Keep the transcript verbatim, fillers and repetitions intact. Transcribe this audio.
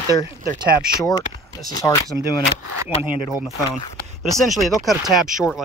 their, their tab short. This is hard because I'm doing it one-handed holding the phone. But essentially, they'll cut a tab short like